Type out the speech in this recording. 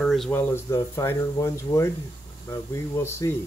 As well as the finer ones would, but we will see.